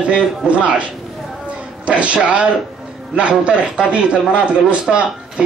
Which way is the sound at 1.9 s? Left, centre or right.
Right.